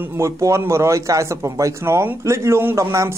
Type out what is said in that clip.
1198ខ្នង លិចលង់ដំណាំ។